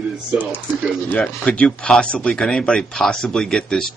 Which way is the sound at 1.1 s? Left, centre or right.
Centre.